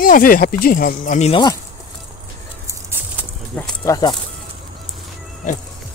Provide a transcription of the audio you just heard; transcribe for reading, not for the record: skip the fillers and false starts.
Vamos ver rapidinho a mina lá. Pra cá. É.